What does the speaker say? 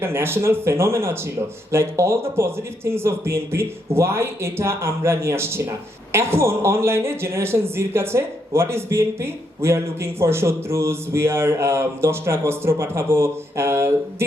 National phenomena ছিল, like all the positive things of BNP, why এটা আমরা নিয়ে আসছি না? এখন অনলাইনে জেনারেশন জির কাছে what is BNP? We are looking for শত্রুজ, we are 10 truck অস্ত্র পাঠাবো।